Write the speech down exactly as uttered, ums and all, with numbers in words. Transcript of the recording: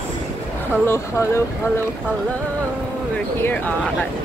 Hello, hello, hello, hello. We're here at